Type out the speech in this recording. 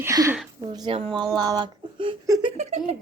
Vuracağım vallahi bak.